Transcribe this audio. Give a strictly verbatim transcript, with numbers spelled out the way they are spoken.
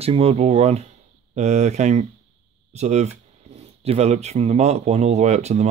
In World War One uh, came sort of developed from the Mark one all the way up to the